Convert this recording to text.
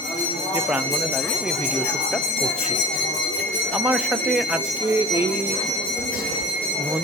যে প্রাঙ্গণে দাঁড়িয়ে আমি ভিডিও শ্যুটটা করছি। আমার সাথে আজকে এই।